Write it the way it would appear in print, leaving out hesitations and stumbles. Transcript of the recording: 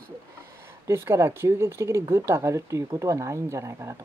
ですから、急激的にぐっと上がるということはないんじゃないかなと。